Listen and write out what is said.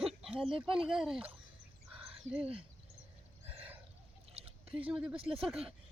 हा, लय पाणी गार आहे, लय गार. फ्रीजमध्ये बसल्यासारखं.